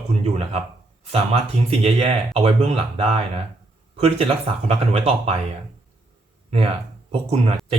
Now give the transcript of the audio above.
คุณอยู่นะครับ สามารถทิ้งสิ่งแย่ๆเอาไว้เบื้องหลังได้นะ เพื่อที่จะรักษาความรักกันไว้ต่อไปอะ เนี่ยพวกคุณนะจะ